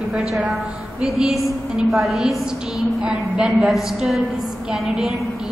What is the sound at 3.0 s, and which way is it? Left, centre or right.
Speech, centre.